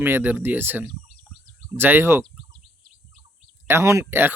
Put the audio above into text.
মেয়েদের দিয়েছেন। যাই হোক, এখন।